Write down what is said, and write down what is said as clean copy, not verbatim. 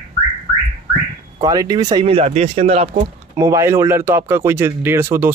Quality भी सही मिल जाती है इसके अंदर आपको। मोबाइल होल्डर तो आपका कोई 150-200।